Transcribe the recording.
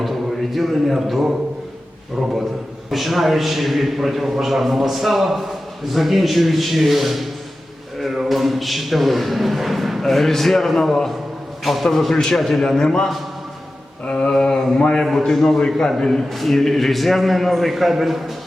Готове відділення до роботи. Починаючи від протипожарного стала, закінчуючи вон, щитовим. Резервного автовиключателя нема. Має бути новий кабель і резервний новий кабель.